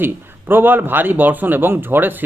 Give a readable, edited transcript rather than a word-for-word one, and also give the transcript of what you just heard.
প্রবল ভারী বর্ষণ এবং ঝড়ের।